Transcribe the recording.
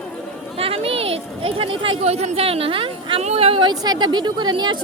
তাহমিদ এইখানে থাইকো, ওইখানে যাও না। হ্যাঁ, আম্মু ওই সাইডটা ভিডিও করে নিয়ে আসি।